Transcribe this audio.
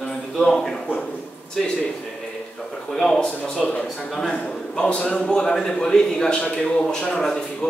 Todo, aunque nos cueste. Sí, los perjudicamos nosotros. Exactamente. Vamos a hablar un poco también de política, ya que Hugo Moyano ratificó